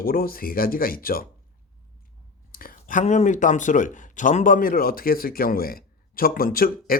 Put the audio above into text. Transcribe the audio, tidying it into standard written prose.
세 가지가 있죠. 확률 밀도 함수를 전범위를 어떻게 했을 경우에 적분, 즉